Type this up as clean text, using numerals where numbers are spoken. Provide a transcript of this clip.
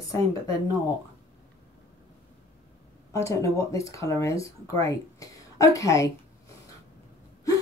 Same, but they're not. I don't know what this colour is. Great. Okay.